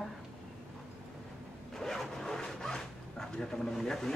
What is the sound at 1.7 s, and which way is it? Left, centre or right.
Speech, centre.